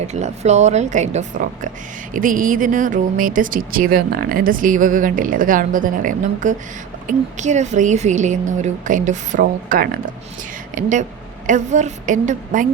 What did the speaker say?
ആയിട്ടുള്ള floral kind of frock. ഇത് ഈദിന് roommate stitch ചെയ്ത് തന്നതാണ്. ഇതിന്റെ സ്ലീവൊക്കെ കണ്ടില്ലേ, അത് കാണുമ്പോൾ തന്നെ അറിയാം നമുക്ക് ഭയങ്കര ഫ്രീ ഫീൽ ചെയ്യുന്ന ഒരു കൈൻഡ് ഓഫ് ഫ്രോക്കാണത്. എന്റെ.